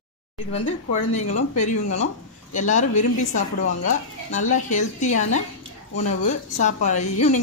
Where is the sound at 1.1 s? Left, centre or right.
Centre.